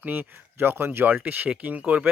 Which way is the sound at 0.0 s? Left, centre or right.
Right.